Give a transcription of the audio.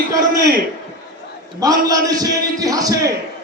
কারণে বাংলাদেশের ইতিহাসে।